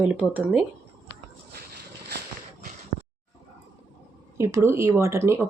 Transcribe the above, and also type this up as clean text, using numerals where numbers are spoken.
వెళ్ళిపోతుంది. ఇప్పుడు ఈ వాటర్ని ఒక